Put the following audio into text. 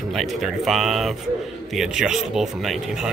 From 1935, the adjustable from 1900.